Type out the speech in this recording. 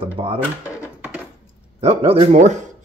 The bottom. Oh, no, there's more.